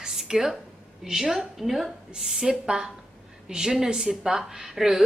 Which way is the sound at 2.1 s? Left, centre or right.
Centre.